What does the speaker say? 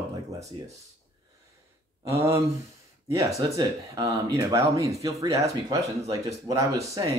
Like Lessius. Yeah, so that's it. You know, by all means, feel free to ask me questions. Like just what I was saying.